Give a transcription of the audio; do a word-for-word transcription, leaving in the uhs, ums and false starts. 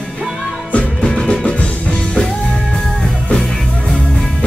Country.